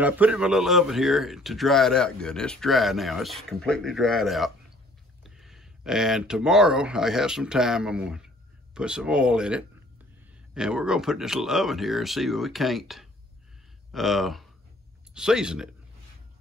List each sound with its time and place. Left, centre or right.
0.0 s a man's voice: centre